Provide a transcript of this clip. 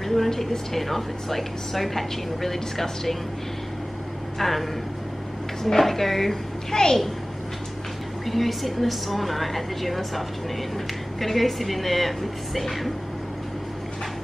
Really want to take this tan off. It's like so patchy and really disgusting. Because I'm gonna go, hey, I'm gonna go sit in the sauna at the gym this afternoon. I'm gonna go sit in there with Sam.